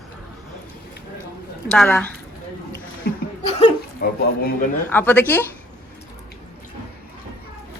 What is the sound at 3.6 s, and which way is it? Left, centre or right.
Speech, left.